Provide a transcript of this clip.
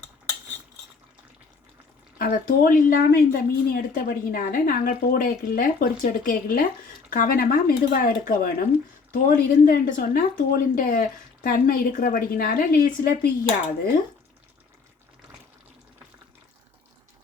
அதை தோல் இல்லாமல் இந்த மீன் எடுத்தபடியினால நாங்கள் போடைக்குள்ள பொரிச்செடுக்கக்குள்ள கவனமாக மெதுவாக எடுக்க வேணும். தோல் இருந்தேன்னு சொன்னால் தோலின் தன்மை இருக்கிறபடியினால லேசில் பிய்யாது.